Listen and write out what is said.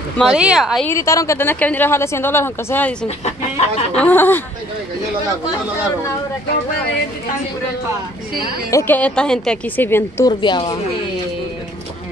María, ahí gritaron que tenés que venir a dejarle $100, aunque sea, dicen. Venga, venga, yo lo agarro, yo lo agarro. Es que esta gente aquí sí es bien turbia, va. Sí.